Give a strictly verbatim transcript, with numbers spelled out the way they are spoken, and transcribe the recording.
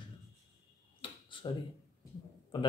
Sorry.